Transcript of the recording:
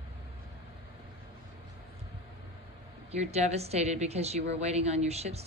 You're devastated because you were waiting on your ships